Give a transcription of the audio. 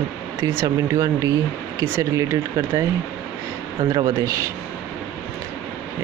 371D किससे related करता है? आंध्र प्रदेश।